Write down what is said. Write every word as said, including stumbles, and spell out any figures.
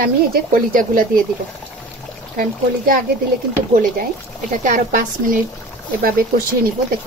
আমি এই যে কলিজাগুলো দিয়ে দিব, কারণ কলিজা আগে দিলে কিন্তু গলে যায়। এটাকে আরো পাঁচ মিনিট এভাবে কষিয়ে নিব। দেখতে।